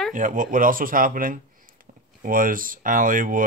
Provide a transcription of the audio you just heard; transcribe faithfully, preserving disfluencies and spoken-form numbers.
Yeah, what what else was happening was Allie would.